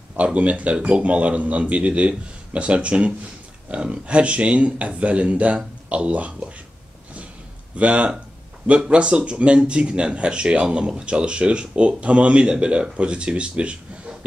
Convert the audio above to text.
Arqumentləri, doqmalarından biridir. Məsəl üçün, hər şeyin əvvəlində Allah var. Və Russell məntiqlə hər şeyi anlamağa çalışır. O tamamilə belə pozitivist bir.